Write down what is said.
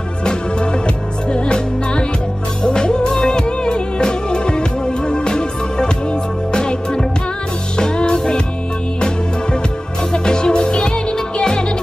The night away for your lips taste like another champagne. As I kiss you again and again and